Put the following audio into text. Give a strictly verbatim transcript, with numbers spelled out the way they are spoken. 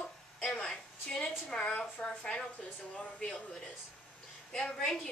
Am I? Tune in tomorrow for our final clues that will reveal who it is. We have a brain teaser.